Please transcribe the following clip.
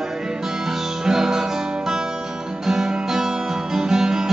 Heilig.